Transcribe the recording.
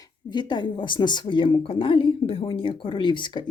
Вітаю вас на своєму каналі Бегонія Королівська.